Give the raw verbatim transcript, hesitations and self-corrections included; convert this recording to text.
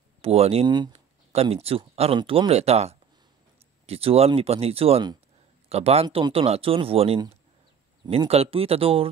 Puanin ka mit chu a rawn tuam leh ta. Tichuan mi pahnih chuan ka ban tawn tawnah chuan vuanin min kalpui ta dawr.